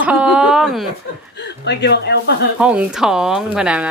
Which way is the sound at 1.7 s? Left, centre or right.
Left.